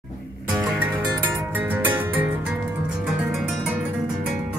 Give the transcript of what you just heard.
(no speech)